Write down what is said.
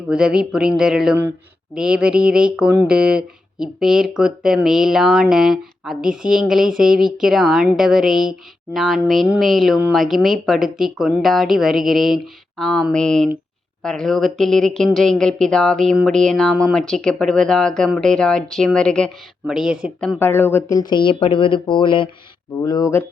உதவி புரிந்தருளும். தேவரீரை கொண்டு இப்பேர்க்கொத்த மேலான அதிசயங்களை செய்விக்கிற ஆண்டவரை நான் மென்மேலும் மகிமைப்படுத்தி கொண்டாடி வருகிறேன். ஆமேன். பரலோகத்தில் இருக்கின்ற எங்கள் பிதாவே, உம்முடைய நாமம் அர்ச்சிக்கப்படுவதாக. உம்முடைய ராஜ்யம் வருக. உம்முடைய சித்தம் பரலோகத்தில் செய்யப்படுவது போல பூலோக.